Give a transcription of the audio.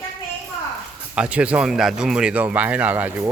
아, 죄송합니다. 눈물이 너무 많이 나가지고.